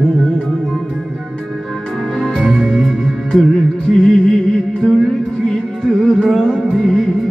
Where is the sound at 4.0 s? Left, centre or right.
Centre.